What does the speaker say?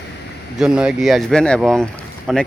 জন্য এগিয়ে আসবেন এবং অনেক।